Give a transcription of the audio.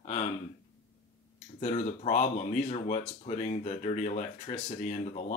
that are the problem. These are what's putting the dirty electricity into the